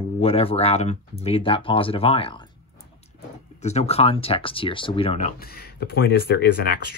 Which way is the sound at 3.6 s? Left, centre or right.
Left.